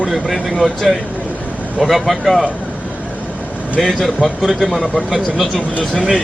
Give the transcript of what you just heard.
విపరీతంగా వచ్చాయి. ఒక పక్క నేచర్, ప్రకృతి మన పట్ల చిన్న చూపు చూసింది.